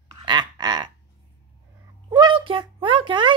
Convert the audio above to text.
Well, guys.